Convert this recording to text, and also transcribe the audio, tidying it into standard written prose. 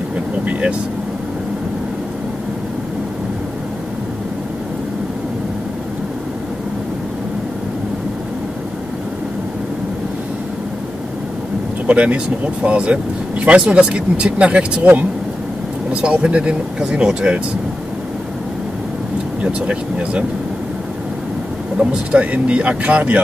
Mit OBS. So, bei der nächsten Rotphase. Ich weiß nur, das geht einen Tick nach rechts rum. Und das war auch hinter den Casino-Hotels, die ja zur Rechten hier sind. Und dann muss ich da in die Arcadia.